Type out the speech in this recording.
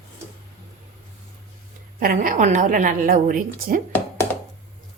பாருங்கள், 1 ஹவரில் நல்லா ஊறிடுச்சு.